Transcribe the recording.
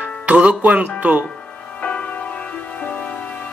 Todo cuanto